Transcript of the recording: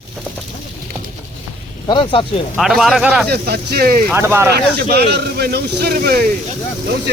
करा 700. 8-12 करा. 700. 8-12. 812 रुपये, 900 रुपये, 900.